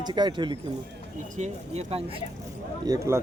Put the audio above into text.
याची काय ठेवली किंमत? हिचे 81. 1 लाख.